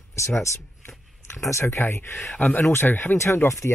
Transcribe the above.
So that's okay. And also, having turned off the